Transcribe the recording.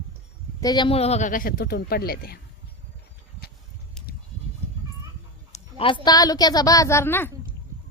त्याच्यामुळं हो का कशा तुटून पडल्या त्या. आज तालुक्याचा बाजार ना.